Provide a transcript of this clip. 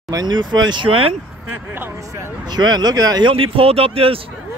My new friend Shwen. Shwen, look at that. He helped me pulled up this.